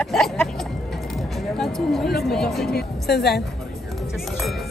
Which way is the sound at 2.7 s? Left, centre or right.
Left.